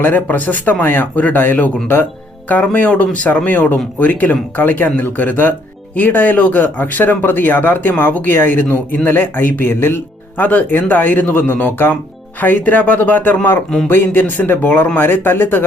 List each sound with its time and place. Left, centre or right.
0.0 s speech: left